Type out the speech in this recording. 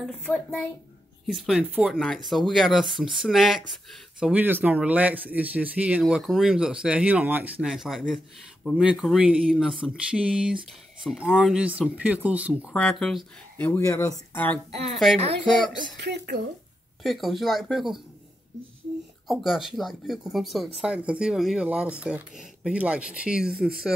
Fortnite. He's playing Fortnite. So we got us some snacks. So we just gonna relax. It's just he and well, Kareem's upset. He don't like snacks like this. But me and Kareem eating us some cheese, some oranges, some pickles, some crackers, and we got us our favorite cups. Pickle. Pickles. You like pickles? Mm-hmm. Oh gosh, he like pickles. I'm so excited because he don't eat a lot of stuff, but he likes cheeses and stuff.